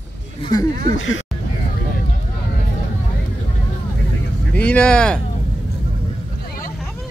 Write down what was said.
いいね。